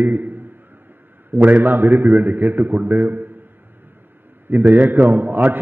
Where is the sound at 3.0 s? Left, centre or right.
Right.